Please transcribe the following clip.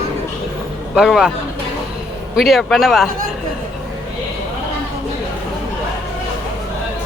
பகவா video பண்ணவா?